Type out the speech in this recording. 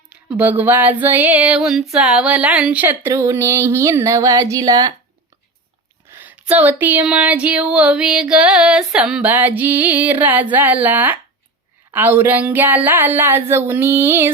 भगवा जये उंचावलान शत्रूनेही नवाजिला. चौथी माझी ओवी ग संभाजी राजाला, औरंग्याला लाजवनी.